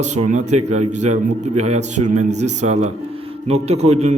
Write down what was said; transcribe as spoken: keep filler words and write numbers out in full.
Sonra tekrar güzel, mutlu bir hayat sürmenizi sağlar. Nokta koyduğum.